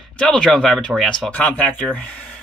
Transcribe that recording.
Double drum vibratory asphalt compactor.